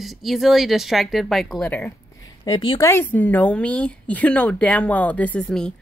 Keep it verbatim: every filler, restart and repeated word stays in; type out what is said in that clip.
Easily distracted by glitter. If you guys know me, you know damn well this is me.